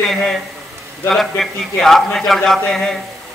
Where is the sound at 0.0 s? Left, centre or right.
Centre.